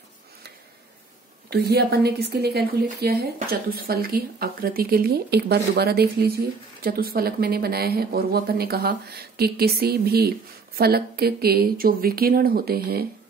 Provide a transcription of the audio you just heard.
तो ये अपन ने किसके लिए कैलकुलेट किया है, चतुष्फल की आकृति के लिए। एक बार दोबारा देख लीजिए, चतुष्फलक मैंने बनाया है और वो अपन ने कहा कि किसी भी फलक के जो विकिरण होते हैं।